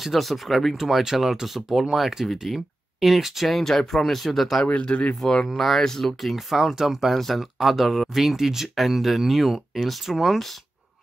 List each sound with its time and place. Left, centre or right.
0.0 s speech: centre
4.6 s speech: left
5.6 s speech: centre
6.5 s speech: centre